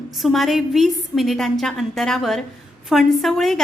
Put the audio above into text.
सुमारे 20 मिनिटांच्या अंतरावर फणसवळे.